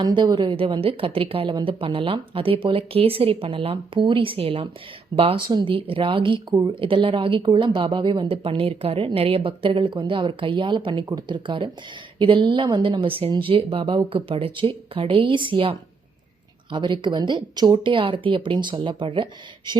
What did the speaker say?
அந்த ஒரு இதை வந்து கத்திரிக்காயில் வந்து பண்ணலாம். அதே போல் கேசரி பண்ணலாம், பூரி செய்யலாம், பாசுந்தி, ராகி கூழ், இதெல்லாம் ராகி கூழ்லாம் பாபாவே வந்து பண்ணியிருக்காரு. நிறைய பக்தர்களுக்கு வந்து அவர் கையால் பண்ணி கொடுத்துருக்காரு. இதெல்லாம் வந்து நம்ம செஞ்சு பாபாவுக்கு படைச்சு கடைசியாக அவருக்கு வந்து சோட்டே ஆரத்தி அப்படின்னு சொல்லப்படுற